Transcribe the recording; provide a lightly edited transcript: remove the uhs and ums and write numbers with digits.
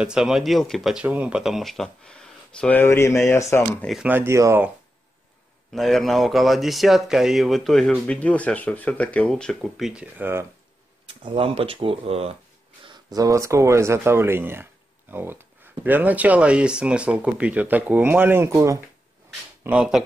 Самоделки. Почему? Потому что в свое время я сам их наделал, наверное, около десятка, и в итоге убедился, что все-таки лучше купить лампочку заводского изготовления. Вот. Для начала есть смысл купить вот такую маленькую, на вот